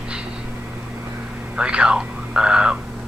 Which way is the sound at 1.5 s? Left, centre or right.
Centre.